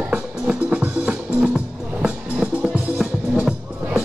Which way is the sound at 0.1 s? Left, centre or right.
Right.